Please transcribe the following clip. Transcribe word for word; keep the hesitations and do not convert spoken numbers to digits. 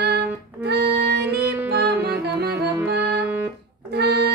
ध नि प म ग म ग प ध।